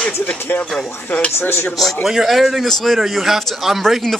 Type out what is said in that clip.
To the camera. Chris, you're breaking. When you're editing this later, you have to. I'm breaking the.